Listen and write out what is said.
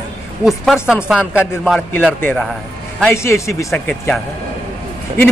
उस पर शमशान का निर्माण पिलर दे रहा है। ऐसी ऐसी विसंगतियां हैं। इन।